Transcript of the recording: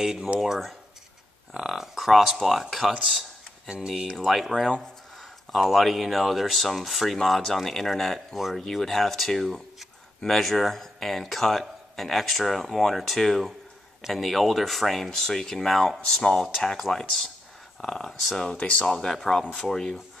Made more crossblock cuts in the light rail. A lot of you know there's some free mods on the internet where you would have to measure and cut an extra one or two in the older frames so you can mount small tack lights. So they solved that problem for you.